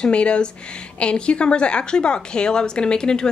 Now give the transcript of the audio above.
Tomatoes and cucumbers. I actually bought kale. I was going to make it into a